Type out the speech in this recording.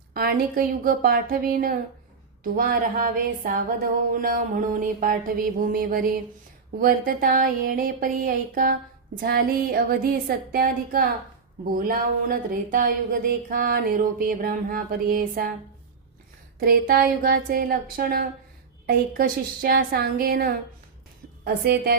आणिक युग पाठवीन, तुवा रहावे सावध होऊन, म्हणून पाठवी भूमीवरी. वर्तता येणे परी ऐका, झाली अवधी सत्याधिका, बोलावून त्रेतायुग देखा, निरोपी ब्राह्मणा पर्येसा. त्रेतायुगाचे लक्षण ऐक शिष्या सांगेन, असे त्या.